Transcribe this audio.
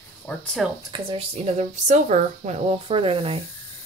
Or tilt, because there's, you know, the silver went a little further than I